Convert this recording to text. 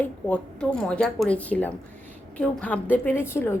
কত মজা করেছিলাম, কেউ ভাবতে পেরেছিল?